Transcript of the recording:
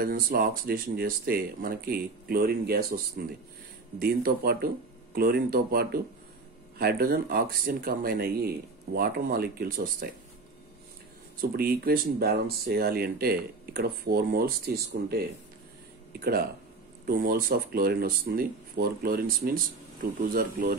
ప్రెజెన్స్లో oxidation చేస్తే మనకి chlorine gas వస్తుంది. దీంతో పాటు క్లోరిన్తో పాటు hydrogen oxygen combine అయ్యి వాటర్ మాలిక్యూల్స్ వస్తాయి. సో ఇప్పుడు ఈక్వేషన్ బ్యాలెన్స్ చేయాలి అంటే ఇక్కడ 4 మోల్స్ తీసుకుంటే ఇక్కడ 2 moles of chlorine వస్తుంది. 4 chlorines means 2 2 are chlorine.